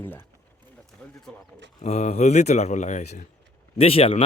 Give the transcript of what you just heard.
ও, হলদি তোলার পর লাগাইছে। দেশি আলু না?